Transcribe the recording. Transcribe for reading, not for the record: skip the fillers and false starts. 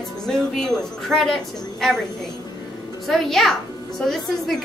Movie with credits and everything. So yeah, so this is the